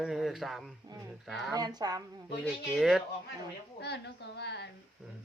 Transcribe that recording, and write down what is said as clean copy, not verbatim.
นี่เลข 3 เลข 3 แม่น 3 นี่เลข 7 เออ หนูก็ว่า